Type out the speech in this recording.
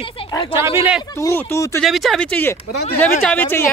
चाबी ले तू, तुझे भी चाबी चाहिए, तुझे भी चाबी चाहिए।